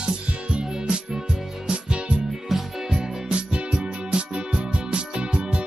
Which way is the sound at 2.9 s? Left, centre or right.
Right.